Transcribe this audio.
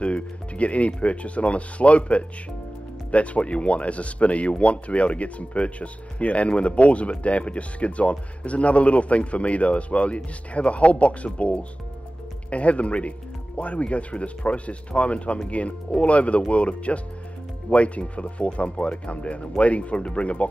To get any purchase, and on a slow pitch, that's what you want as a spinner. You want to be able to get some purchase. Yeah. And when the ball's a bit damp, it just skids on. There's another little thing for me though as well. You just have a whole box of balls and have them ready. Why do we go through this process time and time again all over the world of just waiting for the fourth umpire to come down and waiting for him to bring a box